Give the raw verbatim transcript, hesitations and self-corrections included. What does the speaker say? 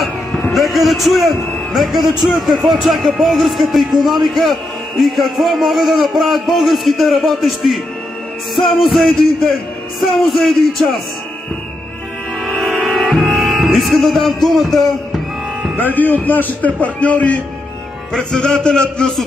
Нека да чуят, нека да чуят какво чака българската икономика и какво могат да направят българските работещи. Само за един ден, само за един час. Искам да дам думата на един от нашите партньори, председателят на